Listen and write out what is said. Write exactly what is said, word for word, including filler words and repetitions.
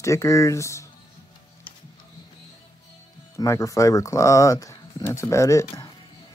Stickers, microfiber cloth, and that's about it.